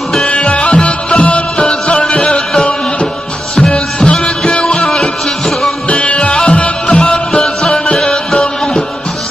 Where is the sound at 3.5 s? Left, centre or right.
Centre.